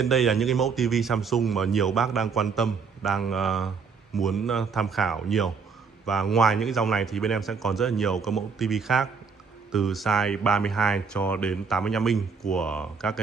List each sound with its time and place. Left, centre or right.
0.0 s speech: centre